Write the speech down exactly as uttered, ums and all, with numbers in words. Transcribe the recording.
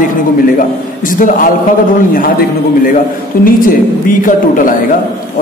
देखने को मिलेगा, इसी तरह अल्फा का टोटल यहाँ देखने को मिलेगा, तो नीचे बी का टोटल आएगा।